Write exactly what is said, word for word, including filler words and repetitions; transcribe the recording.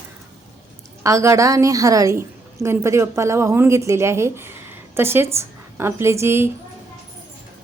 आगाडा आणि हराळी गणपती बाप्पाला वाहून घेतलेली आहे. तसेच आपले जी.